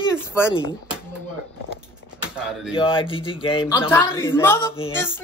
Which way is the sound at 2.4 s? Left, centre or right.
Centre.